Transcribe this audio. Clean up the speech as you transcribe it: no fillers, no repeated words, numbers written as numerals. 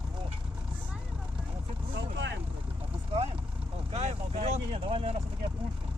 Толкаем. Опускаем? Толкаем, Толкаем. Не, давай, наверное, все-таки опустим.